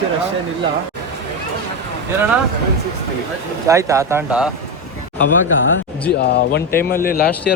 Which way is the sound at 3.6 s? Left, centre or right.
Centre.